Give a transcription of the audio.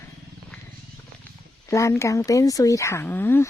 ลานกางเต็นท์ซุยถัง